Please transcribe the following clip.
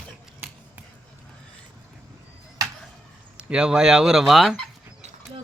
యవ్వా, yeah ఊరవ్వా?